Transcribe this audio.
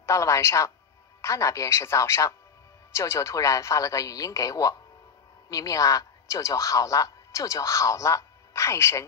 到了晚上，他那边是早上，舅舅突然发了个语音给我：“明明啊，舅舅好了，舅舅好了，太神。”